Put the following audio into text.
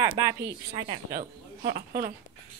Alright, bye, peeps. I gotta go. Hold on, hold on.